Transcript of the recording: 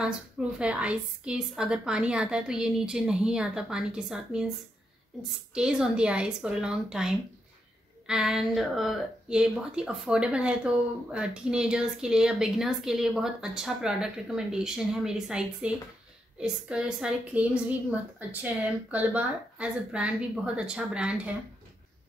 Proof है। Eyes के अगर पानी आता है तो ये नीचे नहीं आता पानी के साथ, means it stays on the eyes for a long time. And ये बहुत ही अफोर्डेबल है, तो टीनेजर्स के लिए या बिगनर्स के लिए बहुत अच्छा प्रोडक्ट रिकमेंडेशन है मेरी साइड से। इसका सारे क्लेम्स भी बहुत अच्छे हैं। कलबार as a brand भी बहुत अच्छा ब्रांड है।